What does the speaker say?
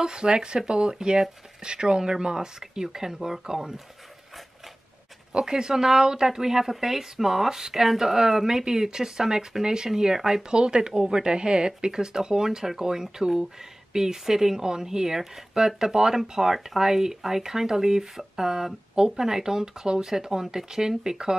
Flexible yet stronger mask you can work on. Okay, so now that we have a base mask, and maybe just some explanation here, I pulled it over the head because the horns are going to be sitting on here, but the bottom part I kind of leave open. I don't close it on the chin because